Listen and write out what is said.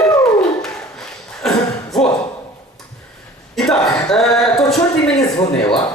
Вот. І так, то чого ти мені дзвонила?